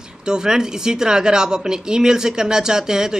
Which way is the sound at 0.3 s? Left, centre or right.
Centre.